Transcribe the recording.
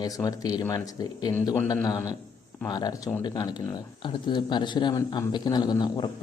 നേഴ്സുമാർ തീരുമാനിച്ചത് എന്തുകൊണ്ടെന്നാണ് മാരാർ ചൂണ്ടിക്കാണിക്കുന്നത്. അടുത്തത് പരശുരാമൻ അംബയ്ക്ക് നൽകുന്ന ഉറപ്പ്.